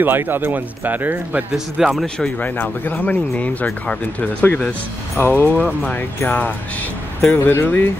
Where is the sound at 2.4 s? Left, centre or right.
Left.